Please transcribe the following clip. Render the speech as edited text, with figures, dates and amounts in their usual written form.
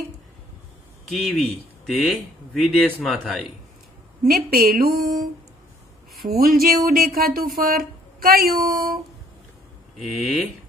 Kiwi, તે વિદેશમાં થાય. ને પેલું ફૂલ જેવું દેખાતું ફળ કયું? એ.